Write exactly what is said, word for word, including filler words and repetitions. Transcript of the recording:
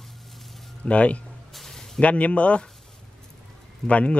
Đấy, gan nhiễm mỡ và những người.